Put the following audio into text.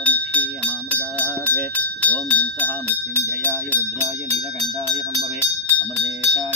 मुक्षीयमामृतात्. ஓம் திம்சஹ மிருத்யுஞ்சயாய ருத்ராய நீலகண்டாய சம்பவே அமிர்தேஷாய.